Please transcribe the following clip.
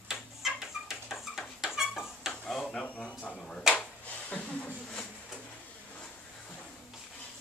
Oh, nope, that's not gonna work.